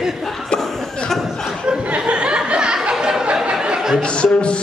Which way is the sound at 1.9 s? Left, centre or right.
Right.